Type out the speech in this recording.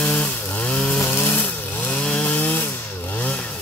(no speech)